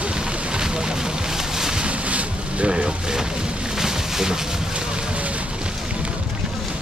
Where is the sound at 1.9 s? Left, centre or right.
Right.